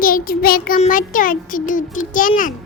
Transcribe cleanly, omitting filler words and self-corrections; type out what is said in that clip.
Welcome back to our YouTube channel.